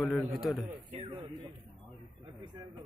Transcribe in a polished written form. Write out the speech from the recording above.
ভিতরে।